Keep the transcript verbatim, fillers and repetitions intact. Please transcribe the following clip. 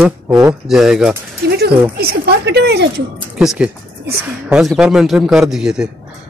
हो जाएगा। तो इसके पर कटे हुए चाचू? किसके? इसके। हाँ, इसके पर मैंने ट्रिम कर दिए थे।